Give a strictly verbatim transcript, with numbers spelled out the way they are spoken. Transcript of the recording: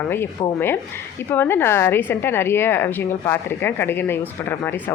எப்போவுமே. இப்போ வந்து நான் ரீசெண்டாக நிறைய விஷயங்கள் பார்த்துருக்கேன், கடுகெண்ணெய் யூஸ் பண்ணுற மாதிரி.